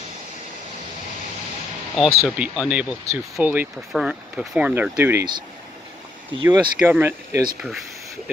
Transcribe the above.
Also be unable to fully perform their duties. The U.S. government is